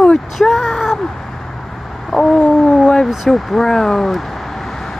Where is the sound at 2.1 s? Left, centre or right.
Centre.